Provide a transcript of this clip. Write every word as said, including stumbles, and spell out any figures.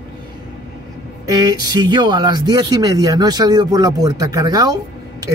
Eh, si yo a las diez y media no he salido por la puerta cargado,